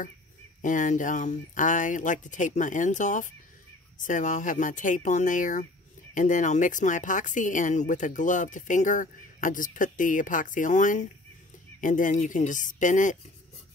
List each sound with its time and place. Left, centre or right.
0.6 s speech: left